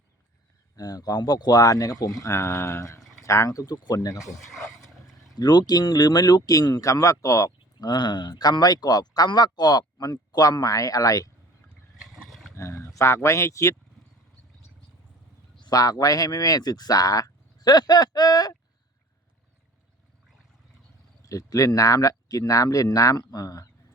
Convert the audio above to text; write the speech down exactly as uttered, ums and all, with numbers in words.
เอ่อของพ่อควานนะครับผมอ่าช้างทุก ๆ คนนะครับผม รู้จริงหรือไม่รู้จริงคำว่ากอกเออคำว่ากอบคำว่ากอกมันความหมายอะไร อ่าฝากไว้ให้คิด ฝากไว้ให้แม่ๆศึกษา เล่นน้ำแล้วกินน้ำเล่นน้ำอ่า